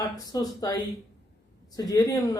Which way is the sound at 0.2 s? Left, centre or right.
Centre.